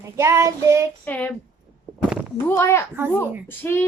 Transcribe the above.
Geldik. Bu Hazine. şeyi.